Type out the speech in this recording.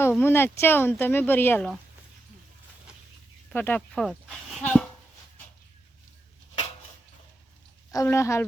હું નાચ્યા હું, તમે ભરી આલો ફટાફટ. હમણાં હાલ.